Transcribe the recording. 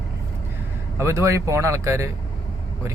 അപ്പോൾ ഇതുവഴി പോണ ആൾക്കാർ.